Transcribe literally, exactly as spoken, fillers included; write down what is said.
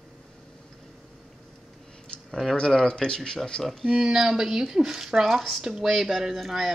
I never said I was a pastry chef, so. No, but you can frost way better than I